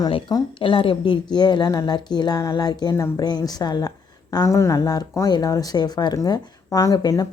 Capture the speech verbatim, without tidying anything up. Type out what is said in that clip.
வலைக்கும். எல்லோரும் எப்படி இருக்கீங்க? எல்லோரும் நல்லா இருக்கீங்களா? நல்லா இருக்கேன்னு நம்புகிறேன். இன்ஷா அல்லாஹ் நாங்களும் நல்லாயிருக்கோம். எல்லோரும் சேஃபாக இருங்க. வாங்க, இப்போ என்ன.